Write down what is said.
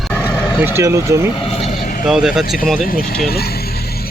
মিষ্টি আলুর জমি, তাও দেখাচ্ছি তোমাদের মিষ্টি আলু।